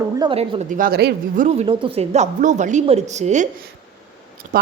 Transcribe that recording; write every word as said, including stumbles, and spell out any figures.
உள்ளே வரேன்னு சொன்ன திவாகரை இவரும் வினோத்தும் சேர்ந்து அவ்வளோ வழிமறித்து.